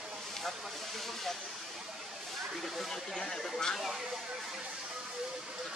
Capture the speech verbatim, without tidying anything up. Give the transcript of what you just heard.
ទីកទីទីហើយទៅបាន។